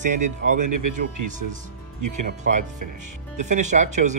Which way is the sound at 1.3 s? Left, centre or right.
Centre.